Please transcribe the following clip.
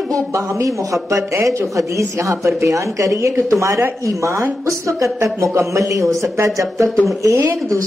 वो बाहमी मोहब्बत है जो हदीस यहाँ पर बयान कर रही है कि तुम्हारा ईमान उस वक्त तक मुकम्मल नहीं हो सकता जब तक तुम एक दूसरे।